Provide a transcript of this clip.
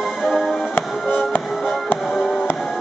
(no speech)